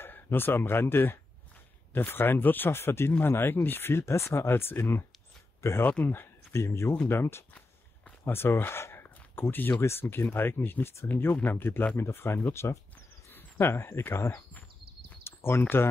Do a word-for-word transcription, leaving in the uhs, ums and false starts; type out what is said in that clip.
Nur so am Rande, in der freien Wirtschaft verdient man eigentlich viel besser als in Behörden wie im Jugendamt. Also gute Juristen gehen eigentlich nicht zu dem Jugendamt, die bleiben in der freien Wirtschaft. Na, egal. Und äh,